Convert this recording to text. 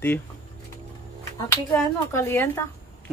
Tío. Aquí que no calienta.